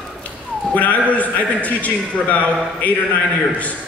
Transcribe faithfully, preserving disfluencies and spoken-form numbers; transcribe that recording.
When I was, I've been teaching for about eight or nine years.